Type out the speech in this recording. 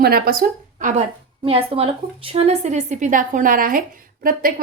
मनापासून आभार. मी आज तुम्हाला खूप छान अशी रेसिपी दाखवणार आहे. प्रत्येक.